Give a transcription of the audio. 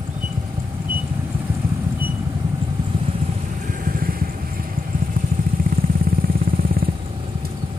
(no speech)